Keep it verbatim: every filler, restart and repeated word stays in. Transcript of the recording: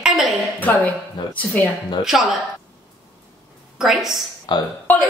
Emily. Chloe. No. Sophia. No. Charlotte. Grace. O. Ollie.